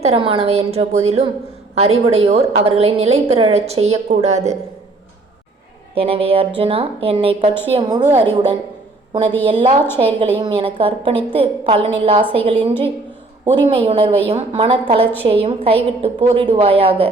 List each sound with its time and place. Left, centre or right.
0.0 s a woman's voice: right
5.9 s a woman's voice: right
9.2 s a woman's voice: centre
9.5 s a woman's voice: right